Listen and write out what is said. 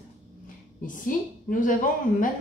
Ici, nous avons.